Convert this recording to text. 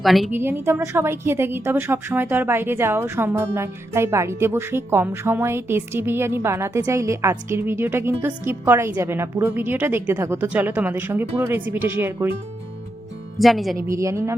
দোকানের বিরিয়ানি তো আমরা সবাই খেয়ে থাকি, তবে সব সময় তো আর বাইরে যাওয়াও সম্ভব নয়। তাই বাড়িতে বসে কম সময়ে টেস্টি বিরিয়ানি বানাতে চাইলে আজকের ভিডিওটা কিন্তু স্কিপ করাই যাবে না, পুরো ভিডিওটা দেখতে থাকো। তো চলো তোমাদের সঙ্গে পুরো রেসিপিটা শেয়ার করি। জানি জানি বিরিয়ানির নাম।